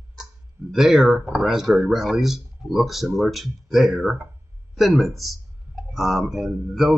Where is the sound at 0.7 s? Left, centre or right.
Centre.